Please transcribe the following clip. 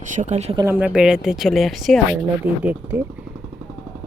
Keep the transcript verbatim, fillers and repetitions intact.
সকাল সকাল আমরা বেড়াতে চলে আসছি আর নদী দেখতে।